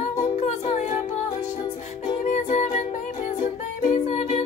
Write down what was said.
What goes my abortions? Babies having babies and babies having.